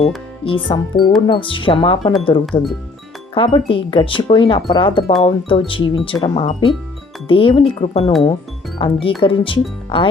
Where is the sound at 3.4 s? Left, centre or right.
Left.